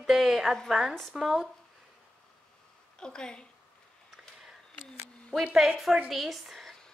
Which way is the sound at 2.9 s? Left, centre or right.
Centre.